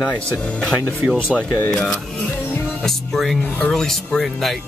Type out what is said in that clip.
Nice. It kind of feels like a spring, early spring night.